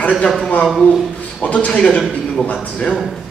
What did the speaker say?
다른 작품하고 어떤 차이가 좀 있는 것 같으세요?